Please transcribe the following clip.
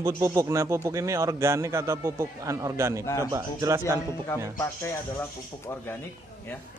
Pupuk. Nah, pupuk ini organik atau pupuk anorganik? Nah, coba jelaskan pupuknya. Kami pakai adalah pupuk organik ya.